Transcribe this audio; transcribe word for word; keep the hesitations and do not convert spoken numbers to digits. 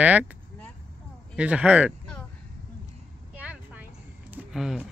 Leg is hurt. Oh. Yeah, I'm fine. 어.